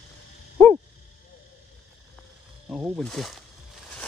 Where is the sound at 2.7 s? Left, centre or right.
Centre.